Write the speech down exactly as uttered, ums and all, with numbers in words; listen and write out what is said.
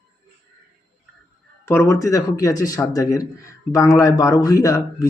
পরবর্তী দেখো কি আছে সাত দাগের, বাংলায় বারো ভূঁইয়া।